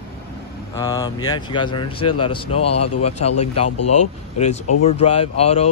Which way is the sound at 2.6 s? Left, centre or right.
Left.